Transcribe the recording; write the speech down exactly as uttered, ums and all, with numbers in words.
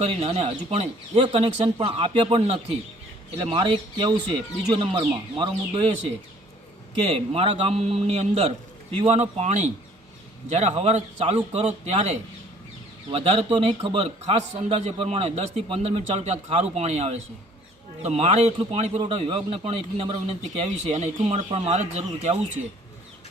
કરીને અને હજુ પણ એ કનેક્શન પણ આપ્યા પણ નથી. એટલે મારે એક કહેવું છે, બીજો નંબરમાં મારો મુદ્દો એ છે કે મારા ગામની અંદર પીવાનું પાણી જ્યારે સવારે ચાલુ કરો ત્યારે વધારે તો નહીં ખબર, ખાસ અંદાજે પ્રમાણે દસથી પંદર મિનિટ ચાલુ ત્યાં ખારું પાણી આવે છે. તો મારે એટલું પાણી પુરવઠા વિભાગને પણ એટલી નમ્ર વિનંતી કહેવી છે અને એટલું મારે પણ મારે જ જરૂર કહેવું છે.